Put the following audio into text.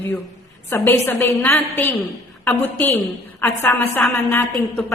Sabay-sabay nating abutin at sama-sama nating tuparin.